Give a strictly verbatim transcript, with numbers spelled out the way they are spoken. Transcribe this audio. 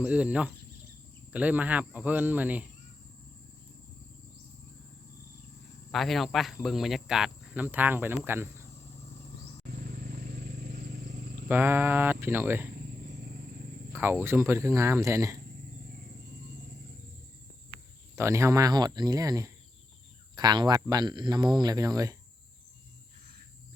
มื้ออื่นเนาะ ก็เลยมาหับเอาเพิ่นมื้อนี้ ไปพี่น้องไปเบิ่งบรรยากาศน้ำทางไปน้ำกัน ปาดพี่น้องเอ้ย เขาซุ่มเพิ่นคืองามแท้เนี่ย ตอนนี้เฮามาฮอดอันนี้แล้วนี่ ข้างวัดบ้านนาโมงแล้วพี่น้องเอ้ย